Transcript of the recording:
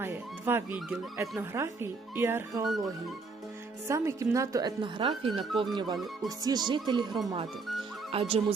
Має два відділи – етнографії і археології. Саме кімнату етнографії наповнювали усі жителі громади, адже